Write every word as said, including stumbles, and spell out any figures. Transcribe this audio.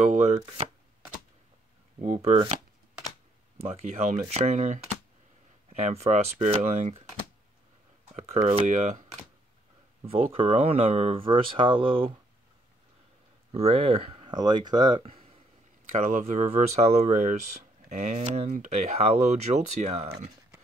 Golurk, Wooper, Lucky Helmet Trainer, Ampharos Spirit Link, a Kirlia, Volcarona Reverse Holo Rare. I like that. Gotta love the reverse holo rares. And a Holo Jolteon.